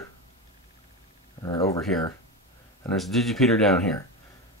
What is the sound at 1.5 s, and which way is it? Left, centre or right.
Speech, centre.